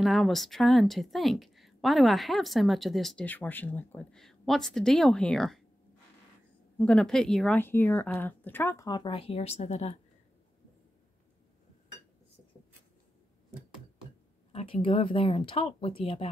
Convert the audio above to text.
And I was trying to think, why do I have so much of this dishwashing liquid? What's the deal here? I'm going to put you right here, the tripod right here, so that I can go over there and talk with you about.